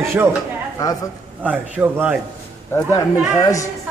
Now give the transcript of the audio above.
شوف. عافاك. هاي شوف هاي. هذا عم الحاج.